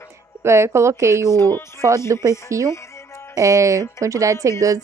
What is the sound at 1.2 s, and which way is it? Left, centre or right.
Speech, left.